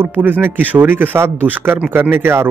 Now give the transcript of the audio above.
Police ने किशोरी के साथ दुष्कर्म करने के आरोप।